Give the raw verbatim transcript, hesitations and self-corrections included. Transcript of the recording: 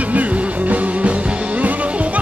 You.